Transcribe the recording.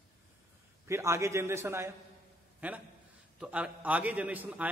फिर आगे जनरेशन आया, है ना, तो आगे जनरेशन आया।